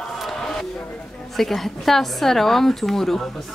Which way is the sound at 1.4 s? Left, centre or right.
Centre.